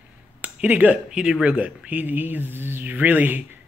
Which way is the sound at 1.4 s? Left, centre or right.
Right.